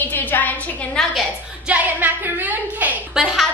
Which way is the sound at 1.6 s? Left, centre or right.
Right.